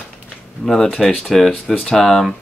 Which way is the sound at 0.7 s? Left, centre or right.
Centre.